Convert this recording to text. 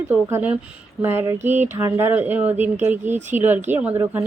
তো ওখানে মায়ের আর কি ঠান্ডার দিনকে আর কি ছিল আর কি আমাদের ওখানে।